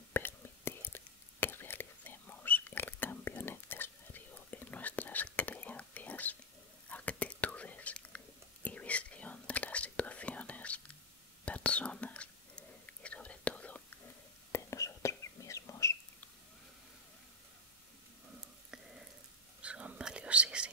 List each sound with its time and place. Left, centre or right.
0.1 s whispering: left
14.5 s whispering: left
19.6 s whispering: centre